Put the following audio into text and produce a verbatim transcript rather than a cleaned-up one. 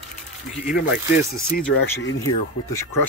You can eat them like this. The seeds are actually in here with the crushed.